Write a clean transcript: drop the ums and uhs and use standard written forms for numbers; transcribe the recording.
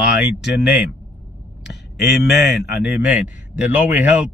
Mighty name. Amen and amen. The Lord will help.